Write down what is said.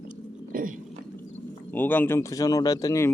어강 좀 부셔놓으랬더니.